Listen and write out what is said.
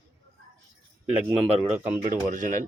Leg member కూడా complete original.